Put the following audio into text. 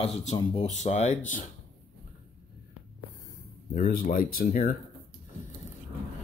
Closets on both sides. There is lights in here.